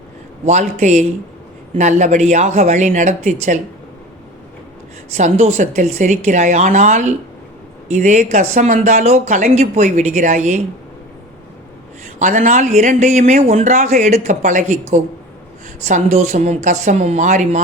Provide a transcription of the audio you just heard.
வாழ்க்கையை நல்லபடியாக வழி நடத்தி செல். சந்தோஷத்தில் சிரிக்கிறாய், ஆனால் இதே கஷ்டம் வந்தாலோ கலங்கி போய் விடுகிறாயே. அதனால் இரண்டையுமே ஒன்றாக எடுக்க பழகிக்கோ. சந்தோஷமும் கஷ்டமும் மாறி.